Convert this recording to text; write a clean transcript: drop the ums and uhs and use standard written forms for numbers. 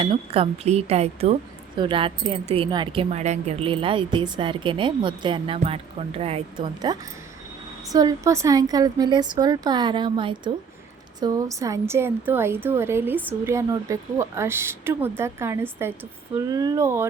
Complete ಆಯಿತು. So ರಾತ್ರಿ ಅಂತೂ ಏನೂ ಅಡುಗೆ ಮಾಡೋಂಗಿರಲಿಲ್ಲ, ಇದೇ ಸಾರಿಗೆ ಮುದ್ದೆ ಅನ್ನ ಮಾಡಿಕೊಂಡ್ರೆ ಆಯಿತು ಅಂತ. ಸ್ವಲ್ಪ ಸಾಯಂಕಾಲದ ಮೇಲೆ ಸ್ವಲ್ಪ ಆರಾಮಾಯಿತು. ಸೊ ಸಂಜೆ ಅಂತೂ 5:30ಲಿ ಸೂರ್ಯ ನೋಡಬೇಕು, ಅಷ್ಟು ಮುದ್ದಾಗಿ ಕಾಣಿಸ್ತಾಯಿತ್ತು. ಫುಲ್ಲು.